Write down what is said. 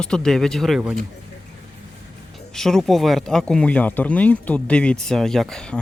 99 гривень. Шуруповерт акумуляторний. Тут дивіться, як